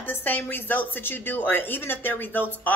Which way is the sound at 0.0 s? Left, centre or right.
Left.